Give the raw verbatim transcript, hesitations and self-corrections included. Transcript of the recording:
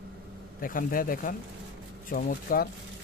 দেখান ভাইয়া, দেখান, চমৎকার।